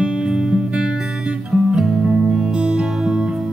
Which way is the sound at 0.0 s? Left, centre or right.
Centre.